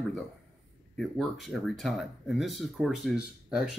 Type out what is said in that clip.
Remember though, it works every time. And this, of course, is actually